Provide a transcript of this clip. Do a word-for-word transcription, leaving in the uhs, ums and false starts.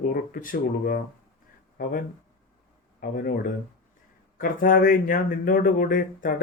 ഉറപ്പിച്ചുകൊള്ളുക. അവൻ അവനോട്, കർത്താവേ, ഞാൻ നിന്നോടുകൂടെ തട.